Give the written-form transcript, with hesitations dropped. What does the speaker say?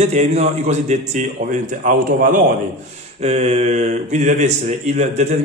Determinano i cosiddetti ovviamente autovalori, quindi deve essere il determinante.